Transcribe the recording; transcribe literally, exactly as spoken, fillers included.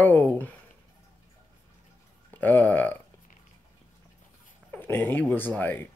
Uh, and he was like,